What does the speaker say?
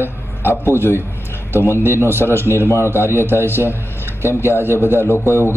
આપવું જોઈએ તો મંદિરનું સરસ નિર્માણ કાર્ય થાય છે. કેમ કે આજે બધા લોકો એવું